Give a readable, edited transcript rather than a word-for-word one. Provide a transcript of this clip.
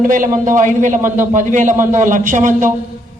2,000 మందో, 5,000 మందో, 10,000 మందో, 1,00,000 మందో.